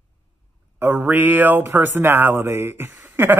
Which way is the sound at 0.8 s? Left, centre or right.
Right.